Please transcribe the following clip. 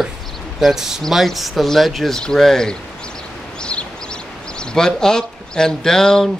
That smites the ledges gray. But up and down